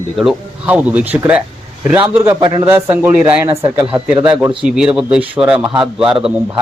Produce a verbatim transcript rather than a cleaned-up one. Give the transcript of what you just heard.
ಗಳು. ಹೌದು ವೀಕ್ಷಕರೇ, ರಾಮದುರ್ಗ ಪಟ್ಟಣದ ಸಂಗೊಳ್ಳಿ ರಾಯಣ್ಣ ಸರ್ಕಲ್ ಹತ್ತಿರದ ಗೊಡಚಿ ವೀರಭದ್ರೇಶ್ವರ ಮಹಾದ್ವಾರದ ಮುಂಭಾಗ.